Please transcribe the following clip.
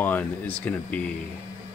One is going to be